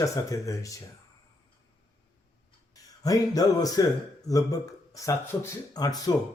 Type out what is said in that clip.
સાથે રહી છે. અહીં દર વર્ષે લગભગ 700થી 800.